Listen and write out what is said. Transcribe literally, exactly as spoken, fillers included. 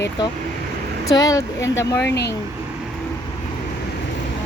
Ito. twelve in the morning.